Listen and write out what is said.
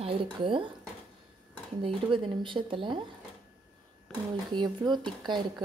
ஆயிருக்கு. இந்த 20 நிமிஷத்தில் உங்களுக்கு எவ்வளோ திக்காக இருக்குது.